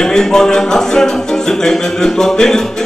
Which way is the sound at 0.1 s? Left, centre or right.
Centre.